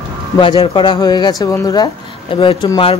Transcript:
বাজার করা হয়ে গেছে বন্ধুরা, এবার একটু মার।